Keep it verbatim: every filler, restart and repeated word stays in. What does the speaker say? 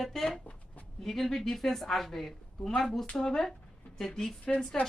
Little bit difference আসবে। তোমার বুঝতে হবে যে ডিফারেন্সটা।